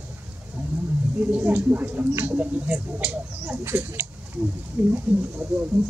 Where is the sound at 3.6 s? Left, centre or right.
Right.